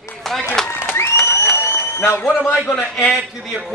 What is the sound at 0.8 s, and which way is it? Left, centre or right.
Crowd, left.